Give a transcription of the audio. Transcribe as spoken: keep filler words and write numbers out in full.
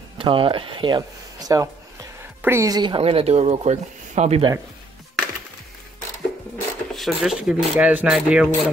Taut, yeah. So, pretty easy. I'm gonna do it real quick. I'll be back. So just to give you guys an idea of what I'm